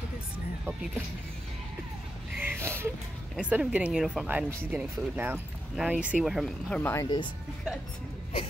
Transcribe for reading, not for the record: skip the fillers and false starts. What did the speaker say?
Hope you can. Instead of getting uniform items, she's getting food now. Now you see where her mind is.